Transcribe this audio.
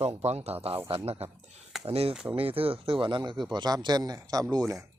ต้องฟังต่าวๆกันนะครับ อันนี้ตรงนี้ถือว่านั้นก็คือพอ3 เส้นเนี่ย3รูเนี่ย